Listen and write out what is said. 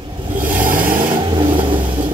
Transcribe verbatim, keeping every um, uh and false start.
(no speech)